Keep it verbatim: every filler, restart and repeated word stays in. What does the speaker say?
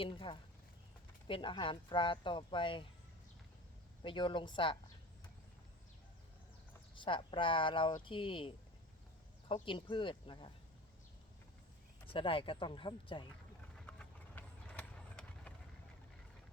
กินค่ะ เป็นอาหารปลาต่อไป ไปโยนลงสระ สระปลาเราที่ เขากินพืชนะคะ สะได้ก็ต้องทำใจ